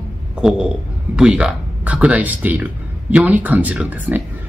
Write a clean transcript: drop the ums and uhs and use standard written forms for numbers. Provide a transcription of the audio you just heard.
こう、部位が拡大しているように感じるんですね。